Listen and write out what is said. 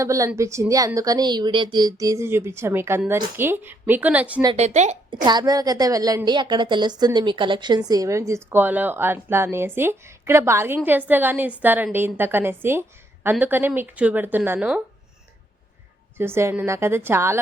అనిపించింది, అందుకని ఈ వీడియో తీసి చూపించాను మీకు అందరికీ. మీకు నచ్చినట్టయితే చార్మినార్కి అయితే వెళ్ళండి, అక్కడ తెలుస్తుంది మీ కలెక్షన్స్ ఏమేమి తీసుకోవాలో అట్లా అనేసి. ఇక్కడ బార్గింగ్ చేస్తే కానీ ఇస్తారండి ఇంతకనేసి, అందుకని మీకు చూపెడుతున్నాను. చూసేయండి, నాకైతే చాలా.